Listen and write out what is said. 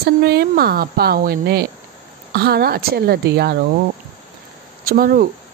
ဆနွင်းမှာပါဝင်တဲ့အာဟာရအချက်လက်တွေကတော့ကျမတို့